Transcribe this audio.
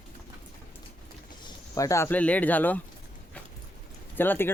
पटा आपले लेट झालो. चला तिकडे.